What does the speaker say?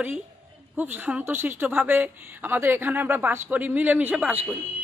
খুব শান্তশিষ্টভাবে আমাদের এখানে আমরা বাস করি, মিলেমিশে বাস করি।